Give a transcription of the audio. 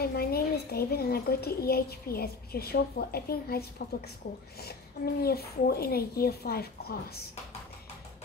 Hi, my name is David and I go to EHPS, which is short for Epping Heights Public School. I'm in year 4 in a year 5 class.